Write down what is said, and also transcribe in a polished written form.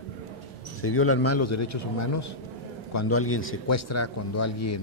Se violan más los derechos humanos cuando alguien secuestra, cuando alguien